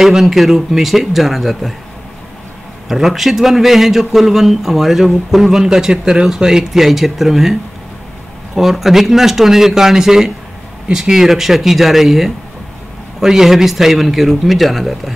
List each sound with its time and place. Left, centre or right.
0.0 s a man's voice: centre
2.9 s a man's voice: centre
8.5 s a man's voice: centre